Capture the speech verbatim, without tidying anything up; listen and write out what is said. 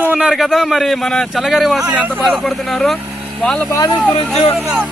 ఉన్నారు కదా, మరి మన చల్లగారి వాసులు ఎంత బాధపడుతున్నారు, వాళ్ళ బాధ గురించి.